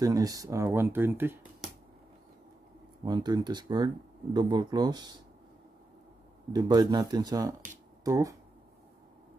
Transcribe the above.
Is 120. 120 squared, double close. Divide natin sa 2.